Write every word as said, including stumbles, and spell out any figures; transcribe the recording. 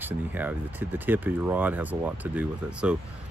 You have. The, t- the tip of your rod has a lot to do with it. So.